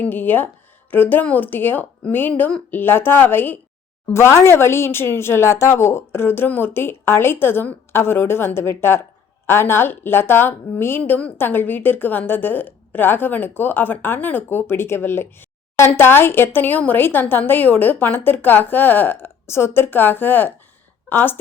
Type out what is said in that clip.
இறங்கிய ருத்ரமூர்த்தியோ மீண்டும் லதாவை வாழ வழியின்றி நின்ற லதாவோ ருத்ரமூர்த்தி அழைத்ததும் அவரோடு வந்துவிட்டார். ஆனால் லதா மீண்டும் தங்கள் வீட்டிற்கு வந்தது ராகவனுக்கோ அவன் அண்ணனுக்கோ பிடிக்கவில்லை. தன் தாய் எத்தனையோ முறை தன் தந்தையோடு பணத்திற்காக சொத்திற்காக ஆஸ்தி.